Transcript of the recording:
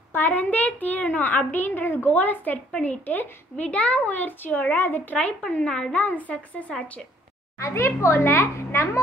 பறந்தே தீரணும் அப்படின்ற கோலை செட் பண்ணிவிட்டு விடாமுயற்சியோடு அதை ட்ரை பண்ணனால்தான் அது சக்ஸஸ் ஆச்சு. அதே போல் நம்ம